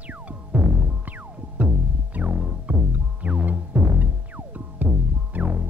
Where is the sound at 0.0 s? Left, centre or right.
Right.